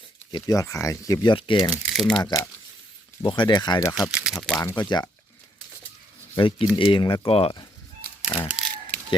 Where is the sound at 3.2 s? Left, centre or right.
Left.